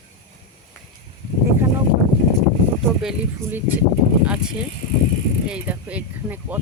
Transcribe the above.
এখানেও দুটো বেলি ফুল আছে। এই দেখো এখানে কত।